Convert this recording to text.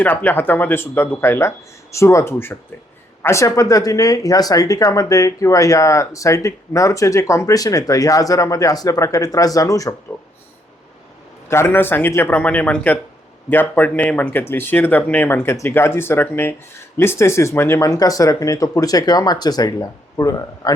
आपल्या हातामध्ये सुद्धा दुखायला सुरुवात होऊ शकते. अशा पद्धतीने ह्या सायटिकामध्ये किंवा ह्या सायटिक नर्वचे जे कॉम्प्रेशन येतं, ह्या आजारामध्ये असल्या प्रकारे त्रास जाणवू शकतो. कारण सांगितल्याप्रमाणे मणक्यात गॅप पडणे, मणक्यातली शीर दबणे, मणक्यातली गादी सरकणे, लिस्थेसिस म्हणजे मणका सरकणे, तो पुढच्या किंवा मागच्या साईडला.